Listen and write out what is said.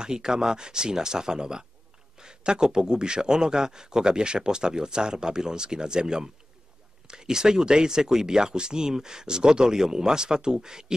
Ahikama, sina Safanova. Tako pogubiše onoga koga bješe postavio car babilonski nad zemljom. I sve Judejce koji bijahu s njim, s Godolijom u Masfatu i